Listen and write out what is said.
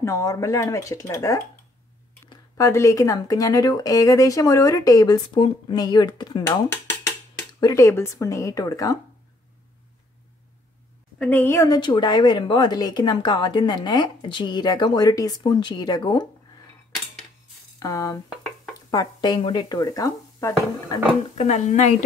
നോർമലാണ് വെച്ചിട്ടുള്ളത്. അപ്പം അതിലേക്ക് നമുക്ക് ഞാനൊരു ഏകദേശം ഒരു ടേബിൾ സ്പൂൺ നെയ്യ് എടുത്തിട്ടുണ്ടാവും. ഒരു ടേബിൾ സ്പൂൺ നെയ്യ് ഇട്ട് കൊടുക്കാം. അപ്പം നെയ്യ് ഒന്ന് ചൂടായി വരുമ്പോൾ അതിലേക്ക് നമുക്ക് ആദ്യം തന്നെ ജീരകം, ഒരു ടീസ്പൂൺ ജീരകവും പട്ടയും കൂടി ഇട്ട് കൊടുക്കാം. അപ്പം അതൊക്കെ നന്നായിട്ട്